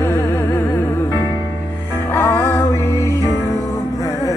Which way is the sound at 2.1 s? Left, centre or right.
Left.